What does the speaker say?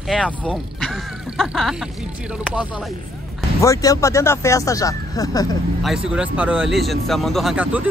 É Avon. Mentira, eu não posso falar isso. Voltemos pra dentro da festa já. Aí o segurança parou ali, gente, só mandou arrancar tudo.